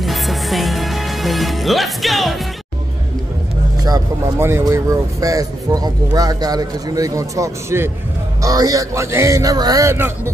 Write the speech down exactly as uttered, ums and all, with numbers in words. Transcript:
Of Fame Radio. Let's go! Try to put my money away real fast before Uncle Rod got it, because you know they gonna talk shit. Oh, he act like he ain't never had nothing before.